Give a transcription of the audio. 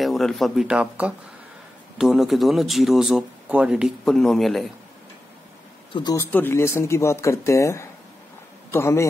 और alpha beta आपका दोनों के दोनों zeros of quadratic polynomial है। तो दोस्तों रिलेशन की बात करते हैं तो हमें।